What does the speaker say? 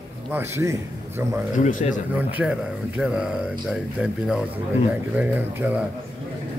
Ma sì, insomma, Giulio Cesare. Non c'era dai tempi nostri, anche perché non c'era.